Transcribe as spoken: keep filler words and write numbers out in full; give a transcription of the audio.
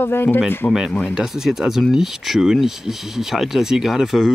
Verwendet. Moment, Moment, Moment. Das ist jetzt also nicht schön. Ich, ich, ich halte das hier gerade für